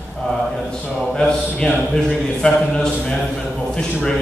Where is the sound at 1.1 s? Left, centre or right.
Centre.